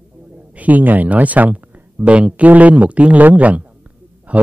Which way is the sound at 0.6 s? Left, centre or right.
Right.